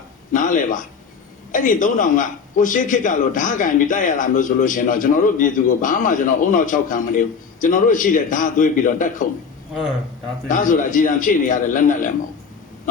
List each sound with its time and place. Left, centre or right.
0.3 s a man's voice: left
10.5 s a man's voice: left